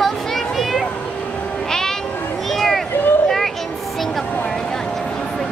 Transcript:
Closer here, and we're in Singapore. If you